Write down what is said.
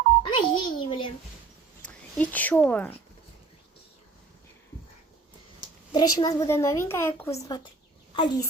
Вона геній, блін. І чо? До речі, у нас буде новенька, яку звати Аліса.